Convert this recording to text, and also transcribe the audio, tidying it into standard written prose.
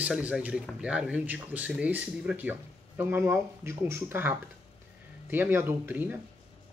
Especializar em direito imobiliário, eu indico você ler esse livro aqui, ó. É um manual de consulta rápida. Tem a minha doutrina.